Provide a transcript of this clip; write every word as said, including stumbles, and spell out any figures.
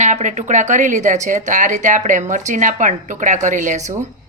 આપણે ટુકડા કરી લીધા છે, તો આ રીતે આપણે મરચીના પણ ટુકડા કરી લેશું.